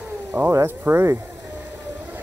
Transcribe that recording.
Oh, that's pretty.